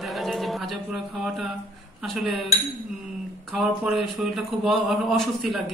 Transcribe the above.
দেখা যায় যে ভাজা পোড়া খাওয়াটা আসলে খাওয়ার পরে শরীরটা খুব অস্বস্তি লাগে।